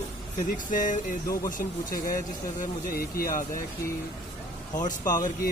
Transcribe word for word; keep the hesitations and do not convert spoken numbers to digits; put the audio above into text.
Physics से दो question पूछे गए, जिसमें से मुझे एक ही याद है कि हॉर्स पावर की।